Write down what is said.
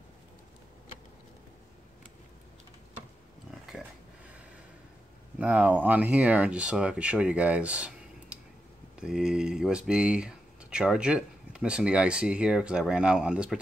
Okay. Now on here, just so I could show you guys the USB to charge it. It's missing the IC here because I ran out on this particular.